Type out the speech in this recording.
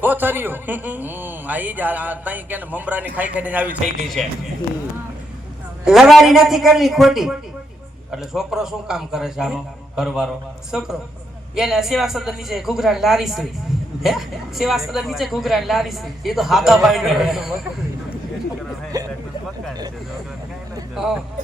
કોથરિયું. આ ઈ જ આ તઈ કે ને મમરાની ખાઈ ખાઈને આવી થઈ ગઈ છે. લવારી નથી કરવી ખોટી. એટલે છોકરો શું કામ કરે છે આનો ઘરવાળો? છોકરો એને સેવા સદન નીચે ઘૂઘરા લારી છે. હે? સેવા સદન નીચે ઘૂઘરા લારી છે. એ તો હાથા ભાઈ ને. હા.